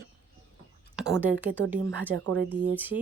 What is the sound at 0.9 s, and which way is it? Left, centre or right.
Speech, centre.